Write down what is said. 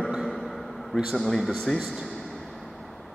Recently deceased.